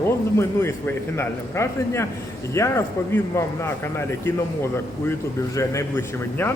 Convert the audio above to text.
Роздуми, ну і своє фінальне враження я розповім вам на каналі Кіномозок у Ютубі вже найближчими днями.